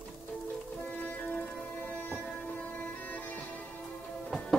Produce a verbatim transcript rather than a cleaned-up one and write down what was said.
(no speech)